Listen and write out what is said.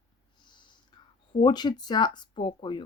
Хочеться спокою.